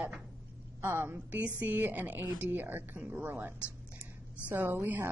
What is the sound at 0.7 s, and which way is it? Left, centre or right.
Speech, right.